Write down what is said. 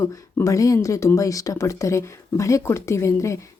ಬಳೆ ಅಂದರೆ ತುಂಬ ಇಷ್ಟಪಡ್ತಾರೆ, ಬಳೆ ಕೊಡ್ತೀವಿ ಅಂದರೆ.